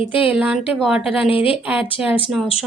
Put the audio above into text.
అయితే ఎలాంటి వాటర్ అనేది యాడ్ చేయాల్సిన అవసరం.